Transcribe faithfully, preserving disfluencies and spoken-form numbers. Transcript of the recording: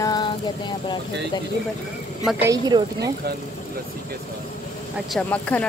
कहते हैं पराठे, पता नहीं, पर मकई की रोटियाँ। लस्सी के साथ। अच्छा, मक्खन।